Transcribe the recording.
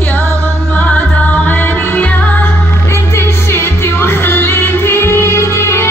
يا ماما دعاني انت مشيتي وخليتيني.